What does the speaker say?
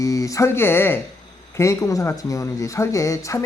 이 설계에 계획공사 같은 경우는 이제 설계에 참여.